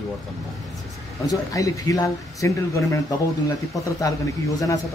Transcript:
परिवर्तन भएको छ। अहिले फिलहाल सेन्ट्रल गभर्नमेन्ट दबाउ दिनुलाई ती पत्रचार गर्ने कि योजना छ?